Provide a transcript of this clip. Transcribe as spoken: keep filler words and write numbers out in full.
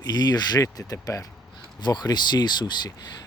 Її жити тепер во Христі Ісусі.